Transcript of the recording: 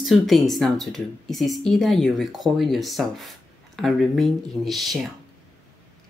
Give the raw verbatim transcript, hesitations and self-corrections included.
Two things now to do. It is either you recoil yourself and remain in a shell.